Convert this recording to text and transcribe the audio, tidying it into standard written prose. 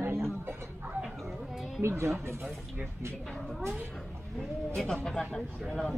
Video. Ito, patatas. Dalawang.